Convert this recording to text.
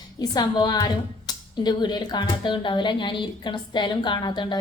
ഈ സംഭവം ആരും എന്റെ വീഡിയോയിൽ കാണാത്തതുണ്ടാവില്ല, ഞാൻ ഇരിക്കണ സ്ഥലം കാണാത്തതുണ്ടാവില്ല.